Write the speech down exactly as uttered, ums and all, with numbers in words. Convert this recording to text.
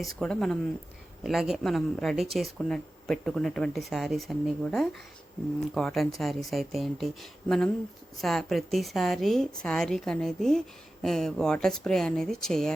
కూడా మనం ఇలాగే మనం రెడీ చేసుకున్న పెట్టుకున్నటువంటి శారీస్ అన్నీ కూడా కాటన్ శారీస్ అయితే ఏంటి, మనం శా ప్రతి శారీ శారీకి అనేది వాటర్ స్ప్రే అనేది చేయాలి.